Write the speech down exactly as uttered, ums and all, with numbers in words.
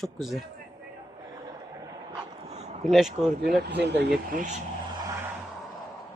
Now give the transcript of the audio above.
Çok güzel. Güneş gördüğüne güzel de yetmiş.